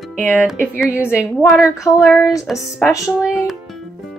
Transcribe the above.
And if you're using watercolors especially,